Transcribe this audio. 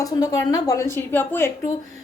পছন্দ করেন না, বলেন শিল্পী আপু একটু।